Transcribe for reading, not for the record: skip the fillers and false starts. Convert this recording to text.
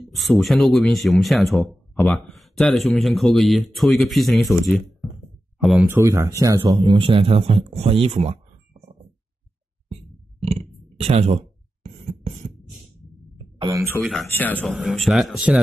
四五千多贵宾席，我们现在抽，好吧？在的兄弟们先扣个一，抽一个 P40手机，好吧？我们抽一台，现在抽，因为现在他在换衣服嘛。现在抽，好吧，我们抽一台，现在抽，来，现在。